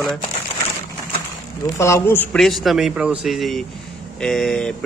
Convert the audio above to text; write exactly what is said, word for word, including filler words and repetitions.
Né? Vou falar alguns preços também pra vocês aí. É,